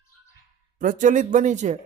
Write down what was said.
પ્રચલિત બની છે.